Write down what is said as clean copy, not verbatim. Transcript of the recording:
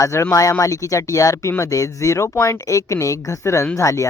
काजळमा या मालिकेच्या TRPमध्ये 0.1ने घसरण झाली.